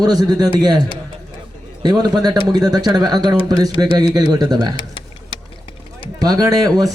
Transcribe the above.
ಪೂರ್ವ ಸಿದ್ಧತೆಯೊಂದಿಗೆ ಈ ಒಂದು ಪಂದ್ಯಾಟ ಮುಗಿದ ತಕ್ಷಣವೇ ಅಂಕಣವನ್ನು ಪ್ರವೇಶಿಸಬೇಕಾಗಿ ಕೇಳಿಕೊಳ್ತಿದ್ದೇವೆ. ಪಗಣೆ.